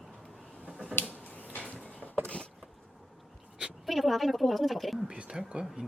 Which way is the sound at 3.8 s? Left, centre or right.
Centre.